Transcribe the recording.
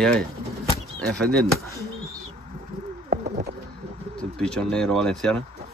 Ahí, defendiendo. Este es un pichón negro valenciano.